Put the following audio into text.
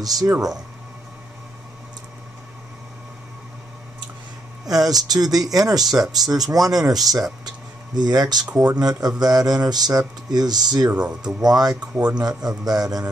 0. As to the intercepts, there's one intercept. The x-coordinate of that intercept is 0. The y-coordinate of that